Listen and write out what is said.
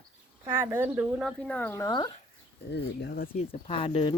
พาเดินดูเนาะพี่น้องเนาะ เออเดี๋ยวก็ที่จะพาเดิน